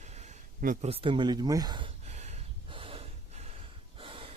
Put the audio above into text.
Над простими людьми.